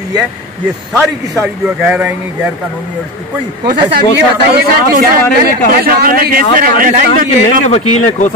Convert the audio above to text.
है ये सारी की सारी जो है गैर आईनी, गैर कानूनी और इसकी कोई खोसा साहब ये बताइएगा के बारे में कहा जाता है कि आप पाकिस्तान के महंगे वकील हैं। खोसा।